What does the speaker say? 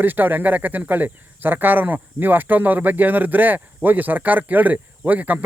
ಇಷ್ಟ, ಅವ್ರು ಹೆಂಗಾರ ಯಾಕೆ ತಿನ್ಕೊಳ್ಳಿ. ಸರ್ಕಾರನು ನೀವು ಅಷ್ಟೊಂದು ಅದ್ರ ಬಗ್ಗೆ ಏನಾರು ಇದ್ದರೆ ಹೋಗಿ ಸರ್ಕಾರಕ್ಕೆ ಕೇಳ್ರಿ, ಹೋಗಿ.